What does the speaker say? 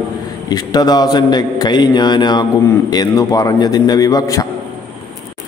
ഇഷ്ടദാസന്റെ കൈ ഞാനാകും എന്ന് പറഞ്ഞതിന്റെ വിവക്ഷ.